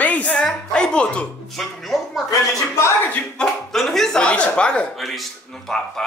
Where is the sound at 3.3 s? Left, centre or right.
Centre.